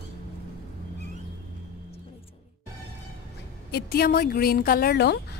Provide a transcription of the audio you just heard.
এতিয়া মই green colour ল'ম।